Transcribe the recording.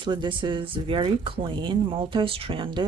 This is very clean, multi-stranded.